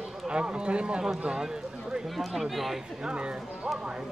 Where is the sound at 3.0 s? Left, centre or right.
Centre.